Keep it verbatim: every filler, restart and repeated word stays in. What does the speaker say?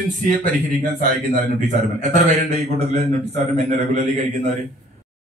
ഡെഫിഷ്യൻസിയെ പരിഹരിക്കാൻ സഹായിക്കുന്ന ന്യൂട്രിചാർജ്. എത്ര പേരുണ്ട് ഈ കൂട്ടത്തിൽ ന്യൂട്രിചാർജ് മെന്ന് റെഗുലർലി കഴിക്കുന്നവര്?